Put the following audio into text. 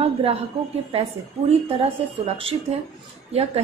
ग्राहकों के पैसे पूरी तरह से सुरक्षित है या।